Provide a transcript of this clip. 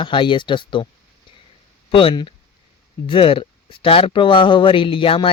Highest असतो. पण जर स्टार प्रवाहावरील या.